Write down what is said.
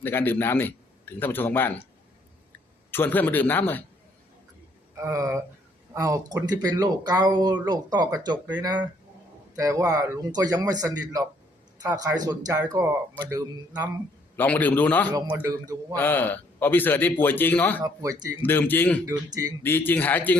ในการดื่มน้ำนี่ถึงท่านผู้ชมทางบ้าน ชวนเพื่อนมาดื่มน้ำหน่อย เอาคนที่เป็นโรคเกาต์โรคต้อกระจกเลยนะ แต่ว่าลุงก็ยังไม่สนิทหรอก ถ้าใครสนใจก็มาดื่มน้ำ ลองมาดื่มดูเนาะ ลองมาดื่มดูว่า เออพอพี่เสิร์ชที่ป่วยจริงเนาะ ป่วยจริง ดื่มจริง ดื่มจริง ดีจริงหายจริง